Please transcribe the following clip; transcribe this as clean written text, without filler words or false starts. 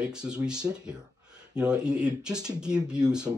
As we sit here. You know, just to give you some